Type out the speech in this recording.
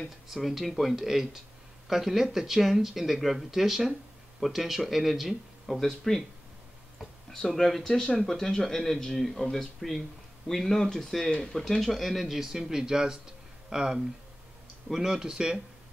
17.8. Calculate the change in the gravitation potential energy of the spring. So gravitation potential energy of the spring, we know to say potential energy is simply just, we know to say